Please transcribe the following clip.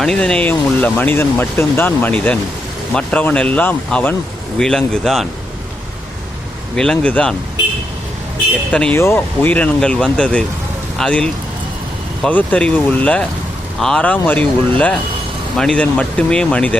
மனிதநேயம் உள்ள மனிதன் மட்டும்தான் மனிதன். மற்றவனெல்லாம் அவன் விலங்குதான், விலங்குதான். எத்தனையோ உயிரினங்கள் வந்தது. அதில் பகுத்தறிவு உள்ள, ஆறாம் அறிவு உள்ள மனிதன் மட்டுமே மனிதன்.